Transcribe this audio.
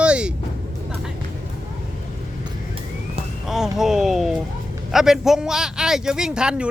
ย โอ้โห ถ้าเป็นพงว่าไอ้จะวิ่งทันอยู่